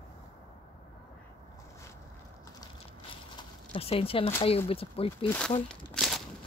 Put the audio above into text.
Pasensya na kayo, beautiful people.